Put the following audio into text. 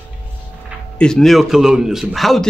Is neocolonialism. How